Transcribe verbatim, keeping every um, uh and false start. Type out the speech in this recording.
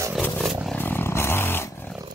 (no speech)